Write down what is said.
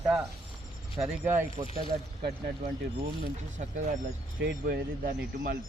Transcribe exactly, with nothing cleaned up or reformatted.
సరిగా ఈ కొత్తగా కట్టినటువంటి రూమ్ నుంచి చక్కగా అట్లా స్ట్రైట్ పోయేది. దాన్ని ఇటు మళ్ళీ.